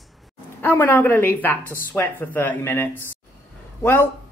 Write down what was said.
And we're now going to leave that to sweat for 30 minutes. Well,